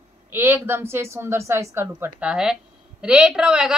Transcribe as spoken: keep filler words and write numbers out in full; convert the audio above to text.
एकदम से सुंदर सा इसका दुपट्टा है। रेट रहेगा।